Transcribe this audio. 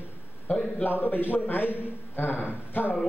เฮ้ยเราต้องไปช่วยไหม ถ้าเรารู้